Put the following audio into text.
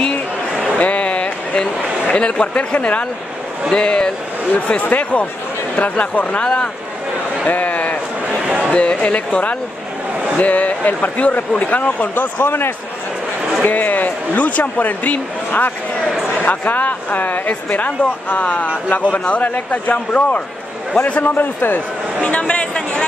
En el cuartel general del festejo tras la jornada electoral del Partido Republicano con dos jóvenes que luchan por el Dream Act, acá esperando a la gobernadora electa Jan Brewer. ¿Cuál es el nombre de ustedes? Mi nombre es Daniela.